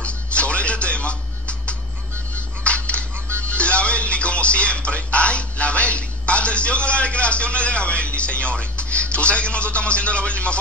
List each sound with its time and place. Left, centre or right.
0.0 s music: left
2.6 s a sound: left
3.3 s music: right
3.5 s music: left